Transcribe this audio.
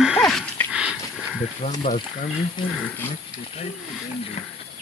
The plumbers come inside, they connect the pipe, then they.